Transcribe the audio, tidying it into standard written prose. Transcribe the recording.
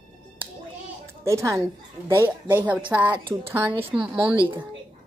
They have tried to tarnish Monique.